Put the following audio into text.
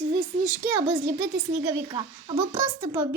Сніжки або зліпити сніговика, або просто.